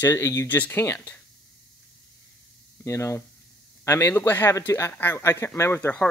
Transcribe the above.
You just can't. You know? I mean, look what happened to... I can't remember if they're